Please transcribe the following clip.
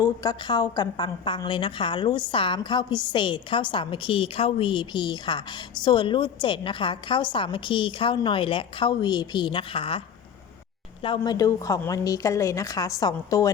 รูดก็เข้ากันปังๆเลยนะคะ รูด 3 เข้าพิเศษ เข้าสามัคคี เข้า VIP ค่ะ ส่วนรูด 7 นะคะ เข้าสามัคคี เข้านอยและเข้า VIP นะคะ เรามาดูของวันนี้กันเลยนะคะ 2 ตัว